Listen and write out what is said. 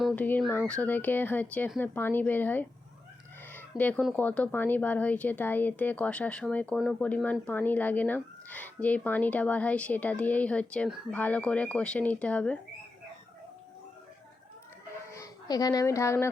মুরগির মাংস থেকে হচ্ছে পানি বের হয়। দেখুন কত পানি বার হয়েছে, তাই এতে কষার সময় কোনো পরিমাণ পানি লাগে না। যেই পানিটা বার হয় সেটা দিয়েই হচ্ছে ভালো করে কষে নিতে হবে। এখানে আমি ঢাকনা।